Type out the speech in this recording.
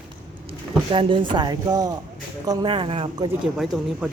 การเดินสายก็กล้องหน้านะครับ ก็จะเก็บไว้ตรงนี้พอดี